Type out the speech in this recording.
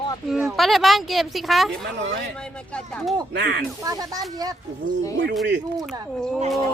ป้าไทยบ้านเก็บสิคะ เก็บมาหน่อย ไม่กล้าจับ นั่น ป้าไทยบ้านเหยียบ โอ้โหดูดิ นู่นน่ะ โอ้